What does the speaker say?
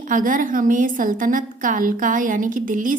अगर हमें सल्तनत काल का यानी कि दिल्ली